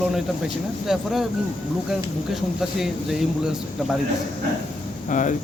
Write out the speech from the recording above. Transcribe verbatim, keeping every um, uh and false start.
হইতাম পাইছি না। তো এরপরে লোকের মুখে শুনতাছি যে অ্যাম্বুলেন্স একটা বাড়ি দিছে। আর।